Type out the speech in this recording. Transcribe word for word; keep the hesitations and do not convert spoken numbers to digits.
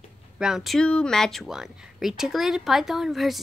Round two, match one. Reticulated Python versus.